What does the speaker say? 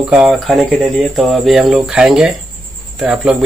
का खाने के लिए। तो अभी हम लोग खाएंगे, तो आप लोग।